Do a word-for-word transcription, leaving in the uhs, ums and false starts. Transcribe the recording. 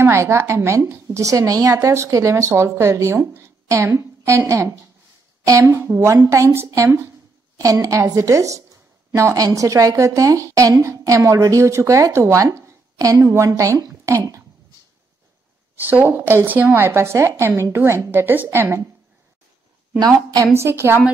आएगा M N, जिसे नहीं आता है उसके लिए मैं सॉल्व कर रही हूँ M N M, M one times M, N as it is. Now N से ट्राई करते हैं, N M already हो चुका है तो one, N one time N. So L C M हमारे पास है M into N, that is M N. Now M से क्या।